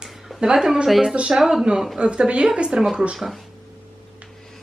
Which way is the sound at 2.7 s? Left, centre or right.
Centre.